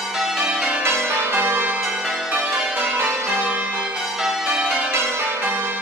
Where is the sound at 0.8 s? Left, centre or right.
Right.